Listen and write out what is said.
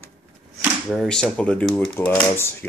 Very simple to do with gloves. You